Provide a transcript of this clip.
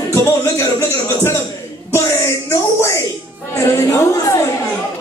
Come on, look at him, but tell him, but in no way Pero de ninguna forma.